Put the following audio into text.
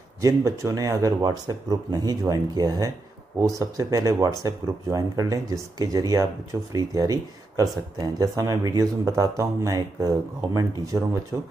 जिन बच्चों ने अगर व्हाट्सएप ग्रुप नहीं ज्वाइन किया है वो सबसे पहले WhatsApp group join कर लें, जिसके ज़रिए आप बच्चों फ्री तैयारी कर सकते हैं। जैसा मैं वीडियोस में बताता हूं, मैं एक गवर्नमेंट टीचर हूं बच्चों।